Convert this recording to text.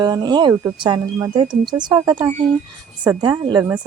या यूट्यूब चॅनलमध्ये तुमचं स्वागत आहे. सध्या लग्न.